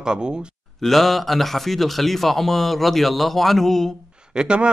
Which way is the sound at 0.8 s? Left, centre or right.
Centre.